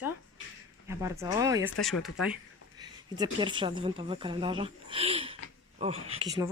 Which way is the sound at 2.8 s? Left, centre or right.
Centre.